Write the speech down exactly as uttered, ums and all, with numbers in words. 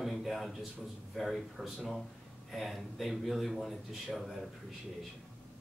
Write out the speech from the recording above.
Coming down just was very personal, and they really wanted to show that appreciation.